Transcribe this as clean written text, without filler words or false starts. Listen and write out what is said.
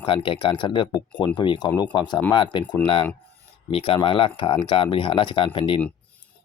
คัญแก่การคัดเลือกบุคคลผู้มีความรู้ความสามารถเป็นขุนนาง มีการวางรากฐานการบริหารราชการแผ่นดิน